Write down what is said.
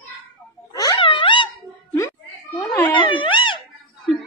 कौन आया?